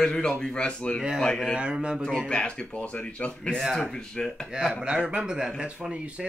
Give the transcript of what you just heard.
We'd all be wrestling and fighting. Man, I remember throwing basketballs at each other and stupid shit. Yeah, but I remember that. That's funny you say